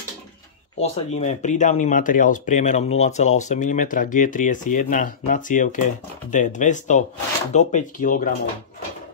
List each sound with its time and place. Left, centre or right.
0.7 s speech: centre